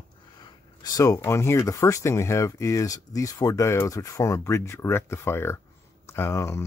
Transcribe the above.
So on here, the first thing we have is these four diodes, which form a bridge rectifier.